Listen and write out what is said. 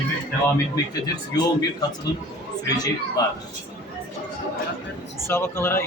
Devam etmektedir. Yoğun bir katılım süreci vardır. Müsabakalara.